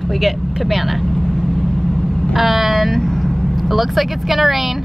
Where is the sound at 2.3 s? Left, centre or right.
Centre.